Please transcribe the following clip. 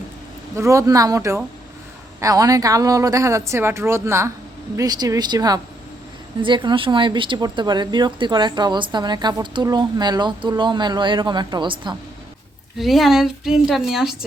রোদ না মোটেও, অনেক আলো আলো দেখা যাচ্ছে, বাট রোদ না, বৃষ্টি বৃষ্টি ভাব, যে কোনো সময় বৃষ্টি পড়তে পারে। বিরক্তিকর একটা অবস্থা, মানে কাপড় তুলো মেলো তুলো মেলো এরকম একটা অবস্থা। রিহানের প্রিন্টার নিয়ে আসছে।